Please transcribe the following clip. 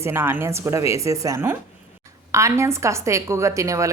Onions కూడా వేసేసాను. Onions కాస్త ఎక్కువగా తినే వాళ్ళకి.